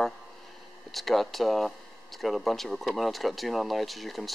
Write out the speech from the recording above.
It's got a bunch of equipment. It's got xenon lights, as you can